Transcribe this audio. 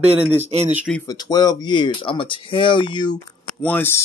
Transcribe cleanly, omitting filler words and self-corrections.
Been in this industry for 12 years. I'm going to tell you one.